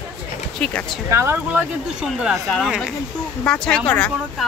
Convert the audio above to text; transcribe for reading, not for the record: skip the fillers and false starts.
ঠিক আছে। কালারগুলো কিন্তু সুন্দর আছে। আর আমরা কিন্তু বাছাই করা। কোনো।